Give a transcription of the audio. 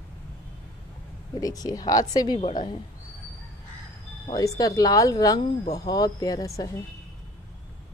ये देखिए, हाथ से भी बड़ा है और इसका लाल रंग बहुत प्यारा सा है।